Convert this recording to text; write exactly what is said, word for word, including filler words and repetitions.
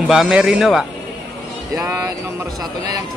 Domba Merino, Pak. Ya, nomor satunya yang.